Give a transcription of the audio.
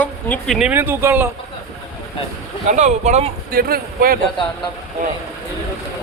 ഇനി പിന്നെ പിന്നെ തൂക്കാണല്ലോ. കണ്ടോ പടം? തിയേറ്ററിൽ പോയാലോ?